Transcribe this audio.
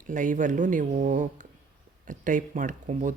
ಲೈವಲ್ಲೂ ನೀವು ಟೈಪ್ ಮಾಡ್ಕೊಬೋದು.